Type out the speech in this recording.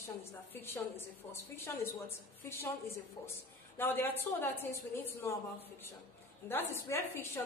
Is that fiction is a force. Fiction is what? Fiction is a force. Now, there are two other things we need to know about fiction, and that is where fiction